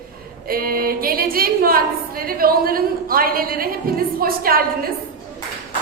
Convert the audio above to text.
Geleceğin mühendisleri ve onların aileleri, hepiniz hoş geldiniz.